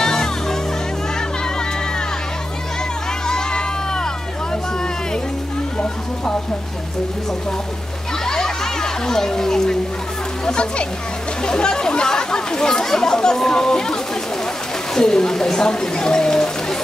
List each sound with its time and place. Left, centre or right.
0.0 s music: centre
3.3 s crowd: centre
8.3 s a sound: centre
10.4 s a child's voice: left
15.0 s speech: centre